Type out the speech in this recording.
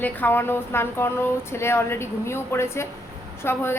খাওয়ানো, স্নান করানো, ছেলে অলরেডি ঘুমিয়েও পড়েছে, সব হয়ে।